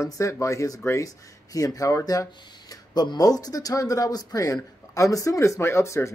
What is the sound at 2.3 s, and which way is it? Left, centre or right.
Speech, left.